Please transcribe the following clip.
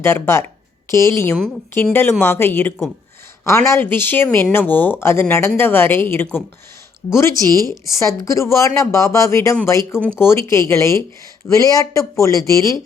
தர்பார் கேலியும் கிண்டலுமாக இருக்கும். ஆனால் விஷயம் என்னவோ அது நடந்தவாறே இருக்கும். குருஜி சத்குருவான பாபாவிடம் வைக்கும் கோரிக்கைகளை விளையாட்டுப் பொழுதில்.